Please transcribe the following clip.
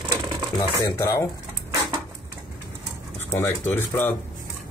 Na central, os conectores para